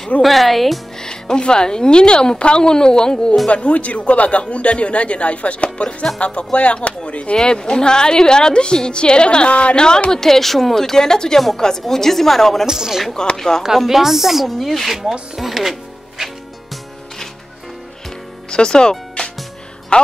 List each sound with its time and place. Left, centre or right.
0.2 s speech: centre
0.9 s a woman's voice: centre
3.4 s a man's voice: left
7.3 s a woman's voice: left
10.1 s speech: centre
12.6 s speech: centre
13.1 s speech: centre
13.8 s speech: centre
15.3 s music: centre
18.5 s speech: left